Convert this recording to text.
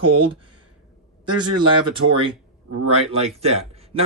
Cold. There's your lavatory right like that. Now,